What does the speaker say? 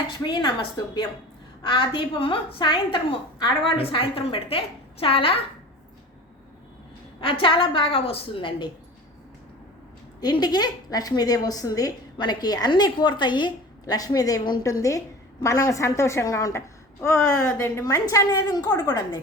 లక్ష్మీ నమస్తుభ్యం. ఆ దీపము సాయంత్రము ఆడవాళ్ళు సాయంత్రం పెడితే చాలా చాలా బాగా వస్తుందండి. ఇంటికి లక్ష్మీదేవి వస్తుంది, మనకి అన్నీ కోరుతాయి, లక్ష్మీదేవి ఉంటుంది, మనం సంతోషంగా ఉంటాం. అదండి మంచి అనేది ఇంకోటి కూడా ఉంది.